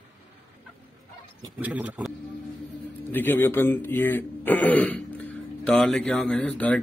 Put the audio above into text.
देखिए अभी अपन ये तार लेके आ गए डायरेक्ट।